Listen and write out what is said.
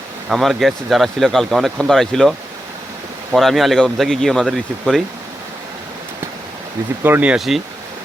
আমার গেস্ট যারা ছিল কালকে অনেকক্ষণ দাঁড়াইছিল, পরে আমি আলীকদম থেকে গিয়ে ওনাদের রিসিভ করে নিয়ে আসি।